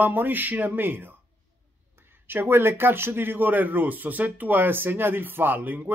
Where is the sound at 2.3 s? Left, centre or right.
Right.